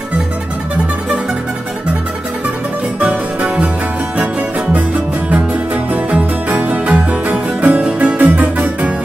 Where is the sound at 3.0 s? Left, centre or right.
Right.